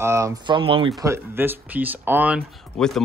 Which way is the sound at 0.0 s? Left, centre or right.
Centre.